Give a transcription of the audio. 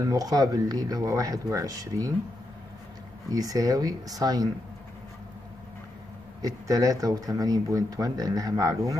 المقابل ليه اللي هو 21 يساوي sine 83.1 لأنها معلومة.